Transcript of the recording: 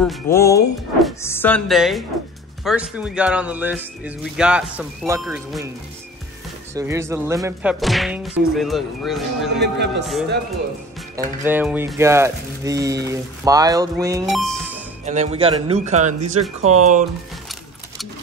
Bowl Sunday. First thing we got on the list is we got some Pluckers wings. So here's the lemon pepper wings. They look really, really, really good. And then we got the mild wings. And then we got a new kind. These are called